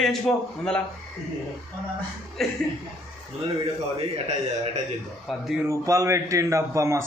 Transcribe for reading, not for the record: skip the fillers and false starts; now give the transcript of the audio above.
చేయించుకో ముందల. ముందర వీడియో కావాలి, అటాచ్ చేద్దాం. 10 రూపాయలు పెట్టిండు అబ్బా మా.